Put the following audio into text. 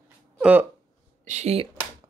Și.